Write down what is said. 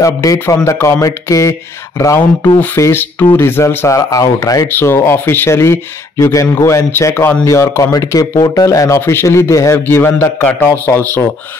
Update from the COMEDK round 2 phase 2 results are out, right? So officially you can go and check on your COMEDK portal, and officially they have given the cutoffs also.